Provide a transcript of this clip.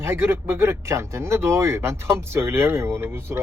Hegürük Bıgırık kentinde doğuyor. Ben tam söyleyemiyorum onu, kusura.